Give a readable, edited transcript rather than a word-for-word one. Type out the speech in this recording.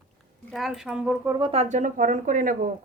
ডাল সম্বর করব, তার জন্য ফোড়ন করে নেব।